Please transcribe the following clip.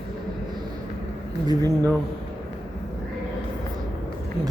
বিভিন্ন।